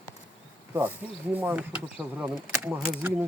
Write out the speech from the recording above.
Так, ну, знімаємо, що тут, зараз глянемо магазини.